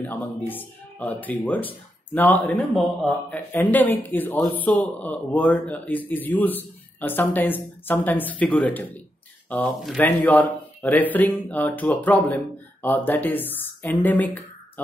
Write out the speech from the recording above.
Among these three words. Now remember, endemic is also a word is used sometimes figuratively when you are referring to a problem that is endemic.